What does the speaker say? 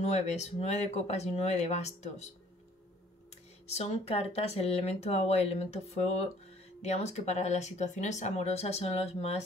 9, un 9 de copas y un 9 de bastos. Son cartas, el elemento agua y el elemento fuego, digamos que para las situaciones amorosas son los más